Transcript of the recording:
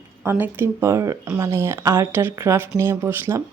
অনেকদিন পর মানে আর্ট আর ক্রাফট নিয়ে বসলাম।